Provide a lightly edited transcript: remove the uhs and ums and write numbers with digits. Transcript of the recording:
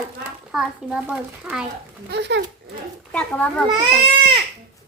พ่อสิมาเบิ่งไทย เจ้าก็มาเบิ่งคือกัน